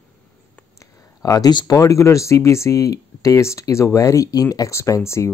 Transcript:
This particular CBC test is a very inexpensive.